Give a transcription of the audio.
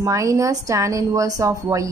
Minus tan inverse of y.